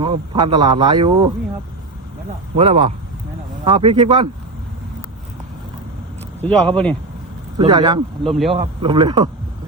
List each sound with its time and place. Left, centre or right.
0.0 s speech: centre
2.6 s speech: centre
6.4 s speech: centre
7.6 s speech: centre
8.2 s speech: centre
8.5 s speech: centre